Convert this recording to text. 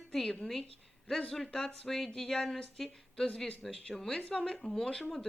Позитивний результат своєї діяльності, то, звісно, що ми з вами можемо.